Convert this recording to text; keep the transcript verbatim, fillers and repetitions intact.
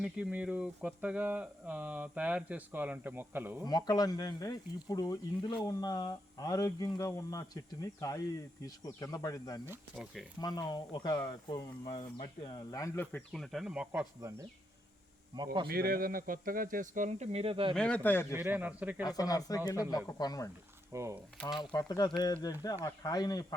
దీనికి మీరు కొత్తగా ఆ, తయారు చేసుకోవాలంటే మొక్కలు మొక్కలు అంటే ఇప్పుడు ఇందులో ఉన్న ఆరోగ్యంగా ఉన్న చెట్టుని కాయ తీసుకో కింద పడిన దాన్ని ఓకే మనం ఒక కొ- మ- మట్టి ల్యాండ్లో పెట్టుకున్నట్టండి మొక్క వస్తుందండి. మొక్క వస్తుందండి. మీరు ఏదైనా కొత్తగా చేసుకోవాలంటే మీరే తయారు చేసుకుంటారు. మేమే తయారు చేసుకుంటాం. మీరే నర్సరీకి వెళ్ళి కొనాల్సిన అసలు నర్సరీకి వెళ్ళి మొక్క అవసరం లేదు. కొనమండి. ఓ ఆ, కొత్తగా తయారు చేస్తే ఆ కాయని.